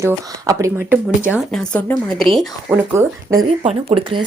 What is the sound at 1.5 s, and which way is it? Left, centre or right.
Speech, centre.